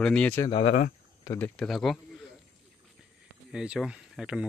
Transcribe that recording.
ধরে নিয়েছে দাদারা, তো দেখতে থাকো। এই চো একটা।